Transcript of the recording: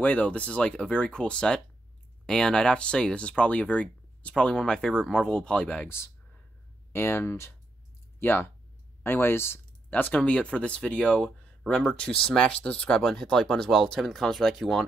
Way though, this is like a very cool set, and I'd have to say this is probably one of my favorite Marvel polybags. And yeah, anyways, that's gonna be it for this video. Remember to smash the subscribe button, hit the like button as well, type in the comments what you want.